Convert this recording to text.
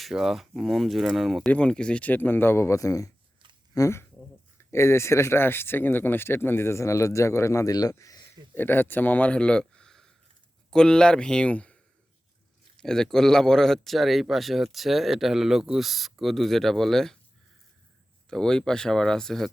মন জুড়ানোর মতো। রিপন, কিছু স্টেটমেন্ট দাও বাবা তুমি। হুম, এই যে ছেলেটা আসছে কিন্তু কোনো স্টেটমেন্ট দিতেছে না, লজ্জা করে না দিল। এটা হচ্ছে মামার হলো কল্লার ভিউ। এই যে কল্লা বড় হচ্ছে, আর এই পাশে হচ্ছে এটা হলো লকুস কদু যেটা বলে। তো ওই পাশে আবার আছে।